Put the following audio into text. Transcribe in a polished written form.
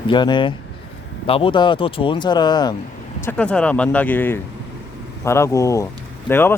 미안해. 나보다 더 좋은 사람, 착한 사람 만나길 바라고, 내가 봤을